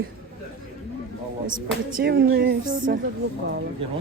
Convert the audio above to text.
І спортивні, і все. Заблукала.